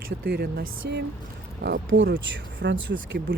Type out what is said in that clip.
4 на 7. Поруч французький.